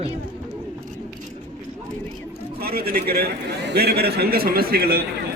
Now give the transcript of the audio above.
ಸಾರ್ವಜನಿಕರು, ಬೇರೆ ಬೇರೆ ಸಂಘ ಸಂಸ್ಥೆಗಳು.